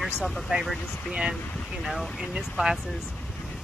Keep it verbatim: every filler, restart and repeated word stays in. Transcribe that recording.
Yourself a favor just being, you know, in his classes.